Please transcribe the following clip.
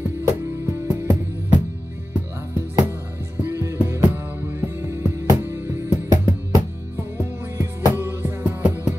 Life is ours, we live it our way. All these words I